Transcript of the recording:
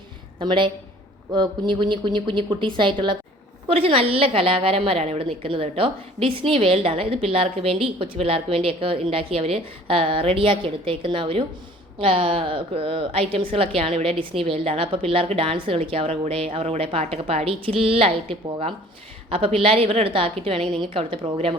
നമ്മുടെ കുഞ്ഞു കുഞ്ഞു കുഞ്ഞു കുഞ്ഞു കുട്ടീസായിട്ടുള്ള കുറച്ച് നല്ല കലാകാരന്മാരാണ് ഇവിടെ നിൽക്കുന്നത് കേട്ടോ. ഡിസ്നി വേൾഡാണ് ഇത്. പിള്ളേർക്ക് വേണ്ടി, കൊച്ചു പിള്ളേർക്ക് വേണ്ടിയൊക്കെ ഉണ്ടാക്കി അവർ റെഡിയാക്കി എടുത്തേക്കുന്ന ഒരു ഐറ്റംസുകളൊക്കെയാണ് ഇവിടെ. ഡിസ്നി വേൾഡാണ്. അപ്പോൾ പിള്ളേർക്ക് ഡാൻസ് കളിക്കാം, അവരുടെ കൂടെ പാട്ടൊക്കെ പാടി ചില്ലായിട്ട് പോകാം. അപ്പോൾ പിള്ളേരെ ഇവരുടെ അടുത്ത് ആക്കിയിട്ട് വേണമെങ്കിൽ നിങ്ങൾക്ക് അവിടുത്തെ പ്രോഗ്രാം.